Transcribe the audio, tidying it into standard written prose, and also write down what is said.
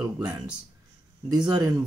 Glands. These are